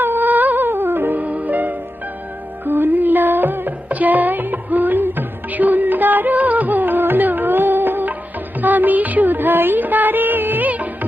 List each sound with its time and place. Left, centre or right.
0.0 s music: right